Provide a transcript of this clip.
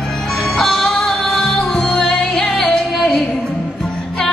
Oh, yeah.